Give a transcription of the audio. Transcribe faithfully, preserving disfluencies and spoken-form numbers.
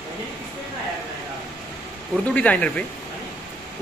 Urdu designer पे।